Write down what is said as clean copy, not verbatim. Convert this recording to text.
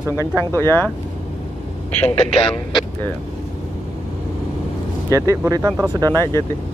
Langsung kencang tuh ya. Langsung kencang. Oke. Jeti Buritan terus sudah naik Jeti.